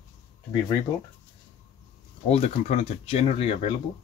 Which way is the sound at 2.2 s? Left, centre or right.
Left.